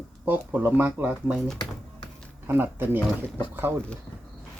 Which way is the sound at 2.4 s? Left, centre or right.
Right.